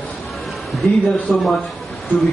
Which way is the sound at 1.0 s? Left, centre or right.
Centre.